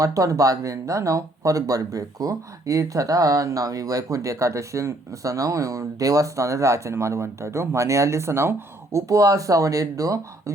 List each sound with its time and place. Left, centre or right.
0.0 s speech: right